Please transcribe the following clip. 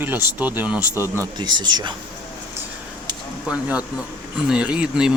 191 тисяча. Понятно, не рідний.